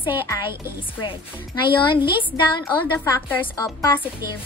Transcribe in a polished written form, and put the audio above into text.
ay a squared. Ngayon, list down all the factors of positive